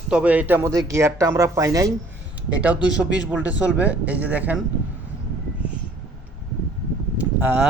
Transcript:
তবে এটার মধ্যে গিয়ারটা আমরা পাই নাই। এটাও 220 ভোল্টে চলবে। এই যে দেখেন।